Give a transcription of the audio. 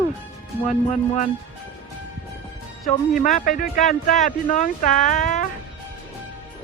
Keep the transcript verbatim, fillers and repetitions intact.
มวนมวนมวน ชมหิมะไปด้วยกันจ้าพี่น้องจ้า